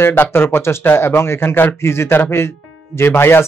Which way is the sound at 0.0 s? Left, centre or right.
Left.